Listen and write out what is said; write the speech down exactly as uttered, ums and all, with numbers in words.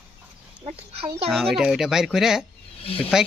হ্যাঁ, ওইটা ওইটা বাইর করে ওই পাই।